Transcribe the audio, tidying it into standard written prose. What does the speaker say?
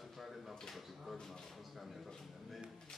Pale na hapo katibu pale kuna wanafunzi kama 300 400 hivi.